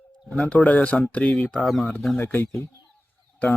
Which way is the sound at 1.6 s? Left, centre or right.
Centre.